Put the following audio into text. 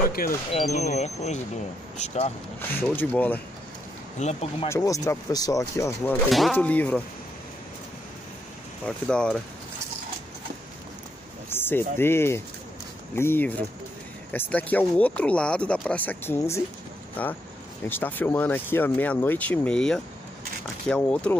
É coisa dos carros, né? Show de bola. Relâmpago Deixa eu mostrar pro pessoal aqui, ó. Mano, tem muito livro, ó. Olha que da hora. CD, livro. Esse daqui é o outro lado da Praça 15, tá? A gente tá filmando aqui, ó, meia-noite e meia. Aqui é um outro